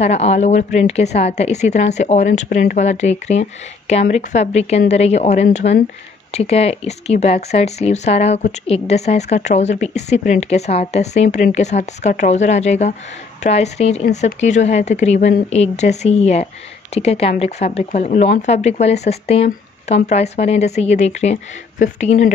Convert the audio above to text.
सारा all over print के साथ है। इसी तरह से ऑरेंज प्रिंट वाला देख रहे हैं, कैमरिक फैब्रिक के अंदर है ये ऑरेंज वन, ठीक है। इसकी back side sleeve सारा कुछ एक जैसा है। इसका ट्राउज़र भी इसी प्रिंट के साथ है, सेम प्रिंट के साथ इसका ट्राउज़र आ जाएगा। प्राइस रेंज इन सब की जो है तकरीबन एक जैसी ही है, ठीक है। कैमरिक फैब्रिक वाले, लॉन फैब्रिक वाले सस्ते हैं, कम प्राइस वाले हैं। जैसे ये देख रहे हैं 1500।